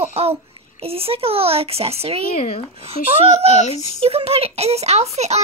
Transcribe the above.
Oh, is this like a little accessory? Yeah. Here she is. You can put this outfit on.